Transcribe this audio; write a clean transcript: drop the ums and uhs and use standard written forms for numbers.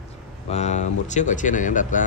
Và một chiếc ở trên này em đặt ra.